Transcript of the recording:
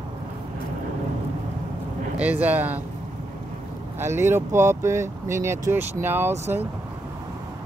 Is a little puppy, miniature schnauzer.